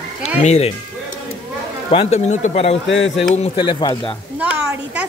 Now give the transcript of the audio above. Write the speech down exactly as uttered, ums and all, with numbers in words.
Miren, ¿cuántos minutos para ustedes según usted le falta? No, ahorita.